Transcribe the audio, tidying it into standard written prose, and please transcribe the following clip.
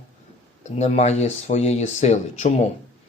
не має своєї сили. Чому?